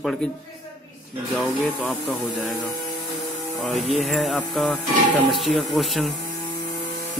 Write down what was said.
पढ़ के जाओगे तो आपका हो जाएगा। और ये है आपका केमिस्ट्री का क्वेश्चन।